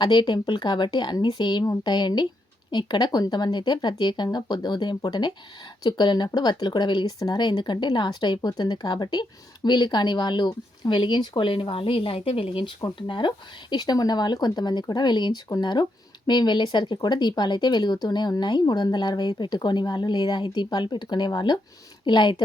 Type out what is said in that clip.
అదే టెంపుల్ కాబట్టి అన్నీ సేమ్ ఉంటాయండి. ఇక్కడ కొంతమంది అయితే ప్రత్యేకంగా ఉదయం పూటనే చుక్కలు ఉన్నప్పుడు వత్తులు కూడా వెలిగిస్తున్నారు. ఎందుకంటే లాస్ట్ అయిపోతుంది కాబట్టి వీలు కాని వాళ్ళు, వెలిగించుకోలేని వాళ్ళు ఇలా అయితే వెలిగించుకుంటున్నారు. ఇష్టం ఉన్న వాళ్ళు కొంతమంది కూడా వెలిగించుకున్నారు. మేము వెళ్ళేసరికి కూడా దీపాలు అయితే వెలుగుతూనే ఉన్నాయి. 365 పెట్టుకొని వాళ్ళు లేదా 5 దీపాలు పెట్టుకునే వాళ్ళు ఇలా అయితే.